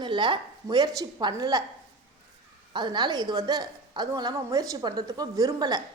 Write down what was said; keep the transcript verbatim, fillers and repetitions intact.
இல்லை, முயற்சி பண்ணலை. அதனால் இது வந்து அதுவும் இல்லாமல் முயற்சி பண்ணுறதுக்கும் விரும்பலை.